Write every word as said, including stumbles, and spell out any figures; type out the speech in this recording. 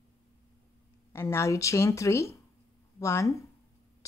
And now you chain three, one,